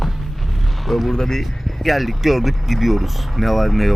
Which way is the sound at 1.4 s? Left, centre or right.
Centre.